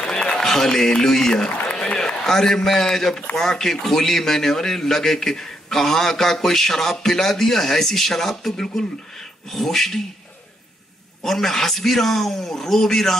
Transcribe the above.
Hallelujah. अरे मैं जब आंखें खोली मैंने, अरे लगे कि कहाँ का कोई शराब पिला दिया है, ऐसी शराब तो बिल्कुल होश नहीं। और मैं हंस भी रहा हूं, रो भी रहा।